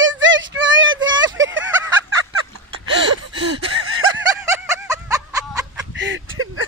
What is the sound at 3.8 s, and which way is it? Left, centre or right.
Snicker, right.